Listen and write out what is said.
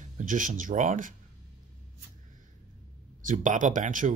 Magician's Rod. Zubaba Bancho